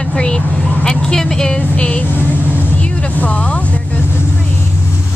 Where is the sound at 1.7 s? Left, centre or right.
Left.